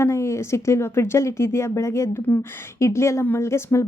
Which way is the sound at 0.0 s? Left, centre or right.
Left.